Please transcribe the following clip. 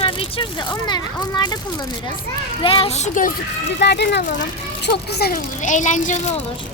İçiyoruz ya, onlarda kullanırız. Veya şu gözlüklerden alalım. Çok güzel olur, eğlenceli olur.